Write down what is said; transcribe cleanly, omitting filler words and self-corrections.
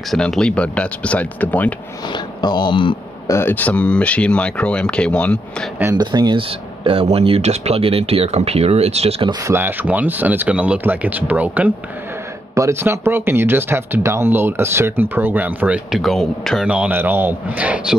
Accidentally, but that's besides the point. It's a Maschine Mikro MK1, and the thing is, when you just plug it into your computer, it's just gonna flash once and it's gonna look like it's broken. But it's not broken, you just have to download a certain program for it to go turn on at all. So